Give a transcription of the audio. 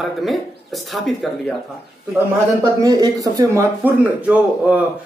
में स्थापित कर लिया था। तो महाजनपद में एक सबसे महत्वपूर्ण जो